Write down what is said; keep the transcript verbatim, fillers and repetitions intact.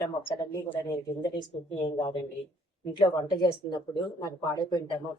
మొక్కలన్నీ కూడా నేను కింద తీసుకుంటే ఏం కాదండి. ఇంట్లో వంట చేస్తున్నప్పుడు నాకు పాడైపోయిన టమాటా.